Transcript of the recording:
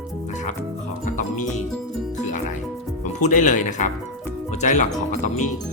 นะครับของ Atomy คืออะไร ผมพูดได้เลยนะครับ หัวใจหลักของ Atomy